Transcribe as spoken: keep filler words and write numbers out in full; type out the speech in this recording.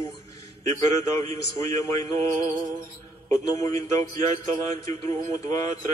І передав їм своє майно. Одному він дав п'ять талантів, другому два,